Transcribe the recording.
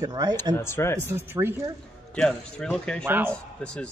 Right? And that's right. Is there three here? Yeah, there's three locations. Wow. This is